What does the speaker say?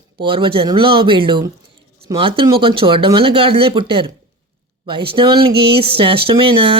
పూర్వజన్మలో వీళ్ళు స్మార్తుల ముఖం చూడడం వల్ల గాడిదలే పుట్టారు. వైష్ణవులకి శ్రేష్టమైన